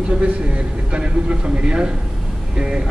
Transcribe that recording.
Muchas veces está en el núcleo familiar.